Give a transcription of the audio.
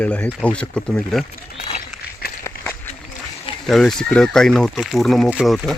आहे, पाहू शकता तुम्ही इकडं. त्यावेळेस इकडं काही नव्हतं, पूर्ण मोकळं होतं.